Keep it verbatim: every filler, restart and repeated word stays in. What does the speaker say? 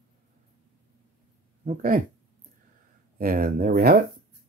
Okay, and there we have it.